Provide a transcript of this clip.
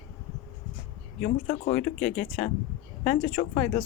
Yumurta koyduk ya geçen. Bence çok faydası.